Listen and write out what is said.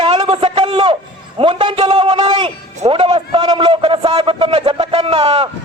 4 సెకండ్లు ముందంజలో ఉన్నాయి. మూడవ స్థానంలో కొనసాగుతున్న జత కన్నా.